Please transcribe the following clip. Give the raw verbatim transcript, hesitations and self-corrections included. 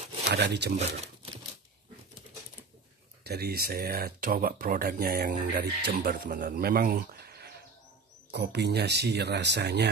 Ada di Jember. Jadi saya coba produknya yang dari Jember, teman-teman. Memang kopinya sih rasanya.